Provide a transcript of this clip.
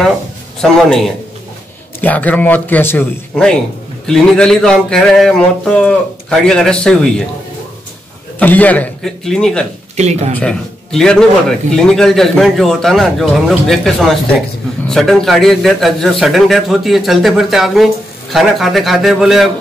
संभव नहीं है। कि आखिर मौत कैसे हुई? नहीं, क्लिनिकली तो हम कह रहे हैं मौत तो कार्डियक अरेस्ट से हुई है। क्लियर है? क्लिनिकल। क्लियर नहीं बोल रहे, क्लिनिकल जजमेंट जो होता है ना, जो हम लोग देख के समझते हैं, sudden cardiac death, जो सडन डेथ होती है, चलते फिरते आदमी खाना खाते खाते बोले।